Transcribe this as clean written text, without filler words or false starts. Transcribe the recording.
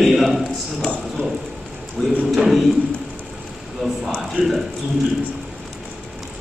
立了司法合作、维护正义和法治的宗旨。